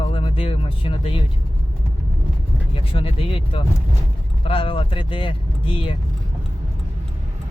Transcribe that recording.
Але ми дивимося, чи надають. Якщо не дають, то правило 3D діє.